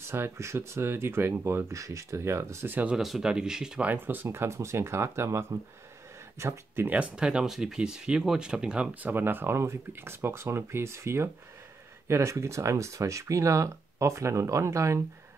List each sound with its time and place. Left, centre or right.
0.0 s speech: right
2.7 s speech: centre
3.0 s speech: centre
3.8 s speech: right
7.0 s speech: centre
9.0 s speech: right